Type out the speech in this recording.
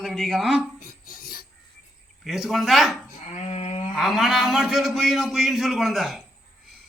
பிடிக்கலாம். பேசு குழந்தை. ஆமாண்ணா ஆமான்னு சொல்லு, பொய்னா பொய்ன்னு சொல்லு குழந்தை.